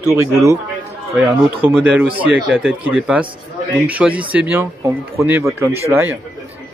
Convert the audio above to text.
Plutôt rigolo. Ouais, un autre modèle aussi avec la tête qui dépasse. Donc choisissez bien quand vous prenez votre Loungefly.